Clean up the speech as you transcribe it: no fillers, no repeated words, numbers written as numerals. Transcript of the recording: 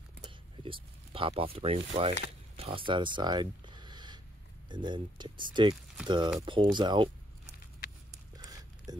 I just pop off the rainfly, toss that aside, and then take the poles out. And